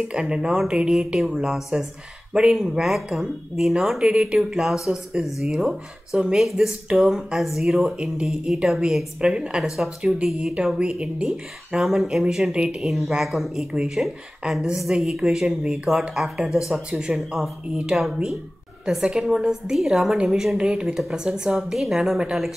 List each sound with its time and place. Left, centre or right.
0.1 s a woman's voice: centre
4.1 s a woman's voice: centre
4.4 s a woman's voice: centre
7.9 s a woman's voice: centre
12.8 s a woman's voice: centre
20.5 s a woman's voice: centre